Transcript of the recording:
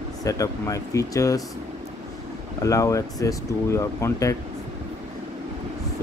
Set up my features, allow access to your contact.